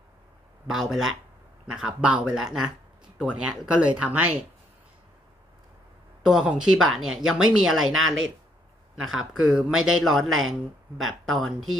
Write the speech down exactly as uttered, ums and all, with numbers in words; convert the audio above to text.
เบาไปแล้ว นะครับ เบาไปแล้วนะ ตัวเนี้ยก็เลยทำให้ ตัวของชิบะเนี่ยยังไม่มีอะไรน่าเล่น นะครับ คือไม่ได้ร้อนแรงแบบตอนที่